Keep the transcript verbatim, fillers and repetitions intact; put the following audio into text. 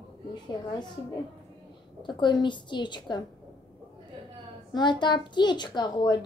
Нифига себе. Такое местечко. Ну, это аптечка вроде.